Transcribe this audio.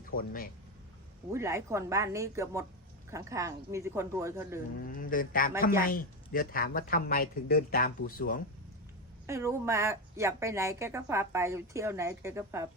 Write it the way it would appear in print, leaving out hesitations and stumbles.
คนแม่ อุ้ยหลายคนบ้านนี้เกือบหมดข้างๆ มีแต่คนรวยเขาเดิน เดินตาม มาจาก ทำไม เดี๋ยวถามว่าทำไมถึงเดินตามปู่สวง ไม่รู้มาอยากไปไหนแกก็พาไปเที่ยวไหนแกก็พา